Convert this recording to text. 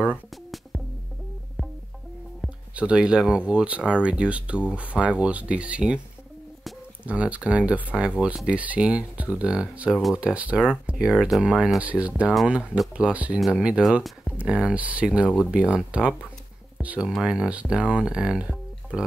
So the 11 volts are reduced to 5 volts DC. Now let's connect the 5 volts DC to the servo tester. Here the minus is down, the plus is in the middle, and signal would be on top. So minus down and plus.